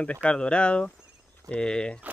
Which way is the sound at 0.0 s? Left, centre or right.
Centre.